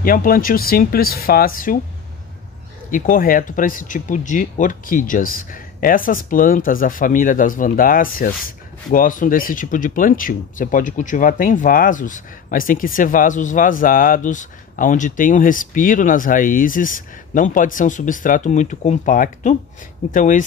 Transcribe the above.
E é um plantio simples, fácil e correto para esse tipo de orquídeas. Essas plantas, a família das vandáceas, gostam desse tipo de plantio. Você pode cultivar até em vasos, mas tem que ser vasos vazados, onde tem um respiro nas raízes, não pode ser um substrato muito compacto. Então